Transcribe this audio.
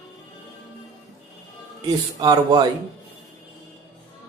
SRY।